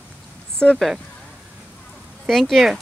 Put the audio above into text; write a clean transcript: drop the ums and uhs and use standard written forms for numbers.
Super. Thank you.